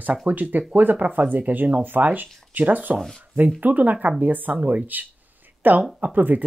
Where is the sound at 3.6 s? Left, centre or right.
Right.